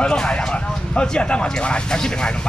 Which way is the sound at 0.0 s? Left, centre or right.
Left.